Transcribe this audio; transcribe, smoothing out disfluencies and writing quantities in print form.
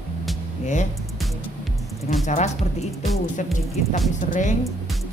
Ya. Dengan cara seperti itu, sedikit tapi sering.